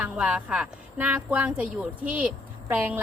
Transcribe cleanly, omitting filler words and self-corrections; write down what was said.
างวาค่ะ หน้ากว้างจะอยู่ที่แปลง